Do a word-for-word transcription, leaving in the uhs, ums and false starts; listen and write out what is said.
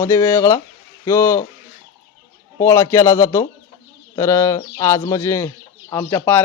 वेगळा ह्यो पोळा केला जातो. तर अ, आज म्हणजे आमच्या पार.